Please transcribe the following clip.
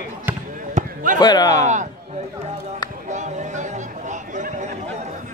Fuera.